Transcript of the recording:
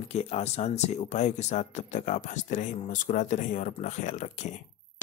के आसान से उपायों के साथ। तब तक आप हंसते रहें, मुस्कुराते रहें और अपना ख्याल रखें।